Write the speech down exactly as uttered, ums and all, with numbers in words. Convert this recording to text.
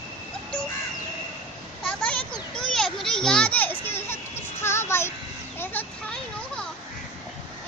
कुट्टू पापा, ये कुट्टू ही है, मुझे याद है। इसके साथ कुछ था वाइट ऐसा था ही नो।